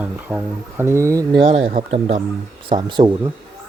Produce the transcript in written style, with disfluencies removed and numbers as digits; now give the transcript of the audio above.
อ่างทอง อันนี้เนื้ออะไรครับดำๆ30